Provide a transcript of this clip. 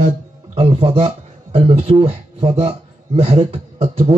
الفضاء المفتوح، فضاء محرك التبويض.